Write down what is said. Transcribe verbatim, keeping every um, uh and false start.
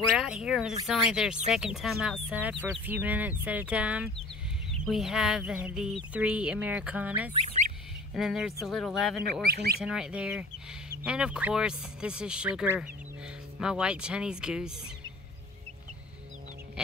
We're out here. This is only their second time outside for a few minutes at a time. We have the three Americanas, and then there's the little lavender Orpington right there. And of course, this is Sugar, my white Chinese goose.